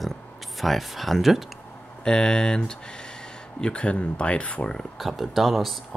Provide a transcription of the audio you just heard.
500, and you can buy it for a couple dollars.